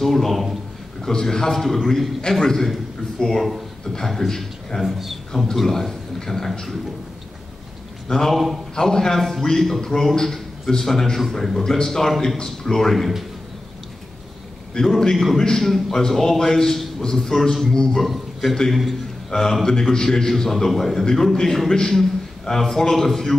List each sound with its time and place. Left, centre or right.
0.0 s a man's voice: centre
4.8 s a man's voice: centre
5.6 s a man's voice: centre
8.1 s a man's voice: centre
14.8 s a man's voice: left
15.1 s a man's voice: centre
18.0 s a man's voice: centre
19.3 s a man's voice: centre